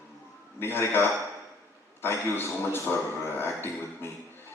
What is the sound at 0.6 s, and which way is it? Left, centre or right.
A man's voice, left.